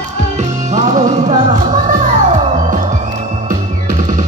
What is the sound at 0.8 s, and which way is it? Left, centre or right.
Music, right.